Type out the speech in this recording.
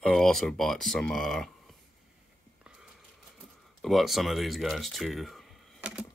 I also bought some of these guys too.